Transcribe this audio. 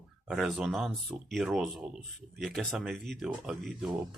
резонансу і розголосу. Яке саме відео? А відео.